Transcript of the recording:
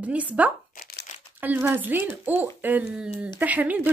بالنسبة الفازلين والتحاميل.